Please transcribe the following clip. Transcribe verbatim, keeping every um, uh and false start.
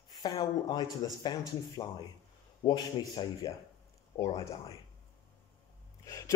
Foul I to the fountain fly. Wash me, Saviour, or I die.